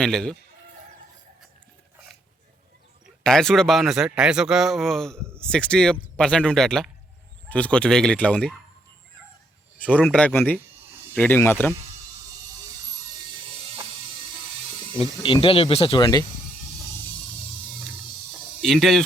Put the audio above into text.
ఏం లేదు. టైర్స్ కూడా బాగున్నాయి సార్. టైర్స్ ఒక 60% ఉంటాయి అట్లా. చూసుకోవచ్చు, వెహికల్ ఇట్లా ఉంది. షోరూమ్ ట్రాక్ ఉంది రీడింగ్ మాత్రం. మీకు ఇంటీరియర్ చూపిస్తా చూడండి. ఇంటీరియర్.